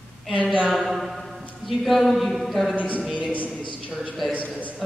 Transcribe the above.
And you go to these meetings in these church basements.